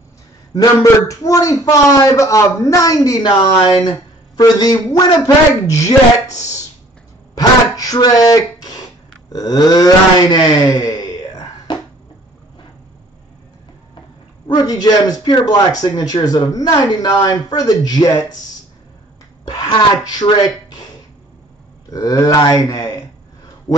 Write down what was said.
Number 25 of 99 for the Winnipeg Jets, Patrik Laine. Rookie Gems, pure black signatures out of 99 for the Jets, Patrik Laine.